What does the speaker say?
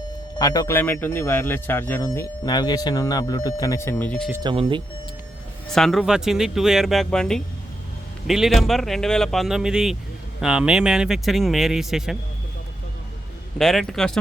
Auto climate ఉంది, wireless charger ఉంది, navigation ఉన్న Bluetooth connection, music system ఉంది. Sun roof వచ్చింది. Two air bag బండి. Delhi number, 2019 May manufacturing, May registration. Direct customer.